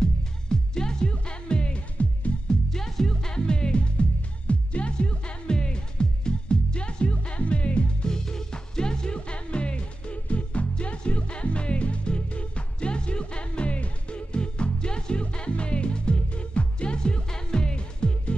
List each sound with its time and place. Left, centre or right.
0.0 s music: centre
2.7 s music: centre; by 8.1 s left
8.1 s music: centre